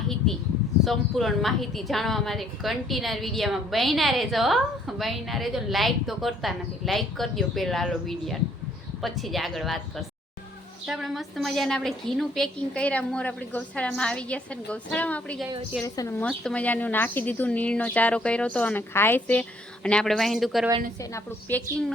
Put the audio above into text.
માહિતી, સંપૂર્ણ માહિતી જાણવા માટે કન્ટેનર વિડીયામાં બન્યા રહેજો હો, બન્યા રહેજો. લાઈક તો કરતા નથી, લાઈક કરી દો પહેલાં હાલો વિડીયાનું, પછી જ આગળ વાત કરશે. તો આપણે મસ્ત મજાના આપણે ઘીનું પેકિંગ કર્યા મોર આપણી ગૌશાળામાં આવી ગયા છે અને ગૌશાળામાં આપણી ગાયો અત્યારે છે ને મસ્ત મજાનું નાખી દીધું, નીણનો ચારો કર્યો હતો અને ખાય છે. અને આપણે વહેંદું કરવાનું છે અને આપણું પેકિંગ.